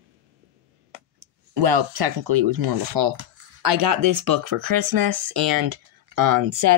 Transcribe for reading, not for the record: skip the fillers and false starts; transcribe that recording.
Well, technically it was more of a haul. I got this book for Christmas, and on Saturday.